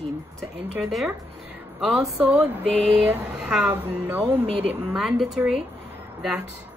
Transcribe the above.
To enter there. Also, they have now made it mandatory that